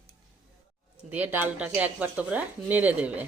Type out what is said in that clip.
দিয়ে ডালটাকে একবার তোমরা নেড়ে দেবে।